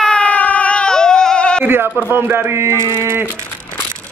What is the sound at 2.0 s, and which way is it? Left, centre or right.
Speech, right.